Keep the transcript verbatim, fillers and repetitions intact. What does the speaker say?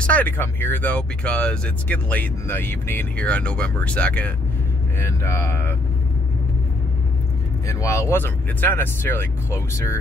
Decided to come here though because it's getting late in the evening here on November second, and uh, and while it wasn't, it's not necessarily closer.